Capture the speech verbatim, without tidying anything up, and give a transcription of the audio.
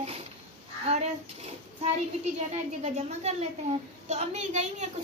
और सारी मिट्टी जो है ना एक जगह जमा कर लेते हैं। तो अम्मी गई हुई है कुछ।